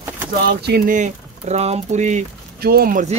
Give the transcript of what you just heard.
जाग चीने, रामपुरी, जो मर्जी।